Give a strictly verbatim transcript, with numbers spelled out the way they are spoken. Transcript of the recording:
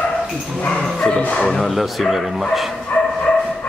So the owner loves him very much.